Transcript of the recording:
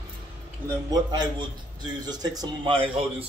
And then what I would do is just take some of my holding